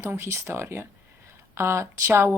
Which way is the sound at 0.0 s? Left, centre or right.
Right.